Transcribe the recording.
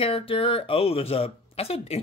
Character. Oh, that's an